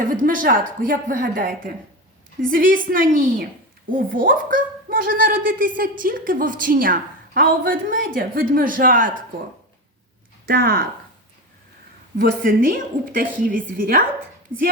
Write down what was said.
Ведмежатку, як ви гадаєте? Звісно, ні. У вовка може народитися тільки вовченя, а у ведмедя ведмежатко. Так. Восени у птахів і звірят.